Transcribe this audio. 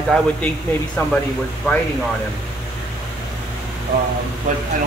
I would think maybe somebody was biting on him. But I don't.